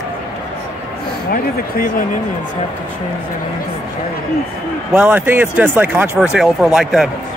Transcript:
Why did the Cleveland Indians have to change their name to the Giants? Well, I think it's just like controversy over like the